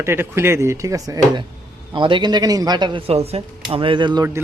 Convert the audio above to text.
এটা খুলে দিই, ঠিক আছে। এই যে আমাদের কিন্তু এখানে ইনভার্টারে চলছে, আমরা এই যে লোড দিলাম।